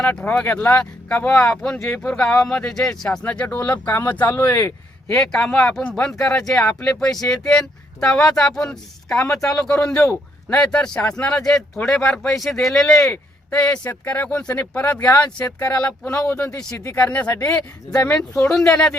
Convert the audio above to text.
ठराव घेतला का बुवा आपण जयपूर गावामध्ये जे शासनाचे डेव्हलप कामं चालू आहे, हे कामं आपण बंद करायचे. आपले पैसे येते तेव्हाच आपण कामं चालू करून देऊ, नाहीतर शासनाला जे थोडेफार पैसे दिलेले ते हे शेतकऱ्याकडून सनी परत घ्या आणि शेतकऱ्याला पुन्हा उजून ती शेती करण्यासाठी जमीन सोडून देण्यात.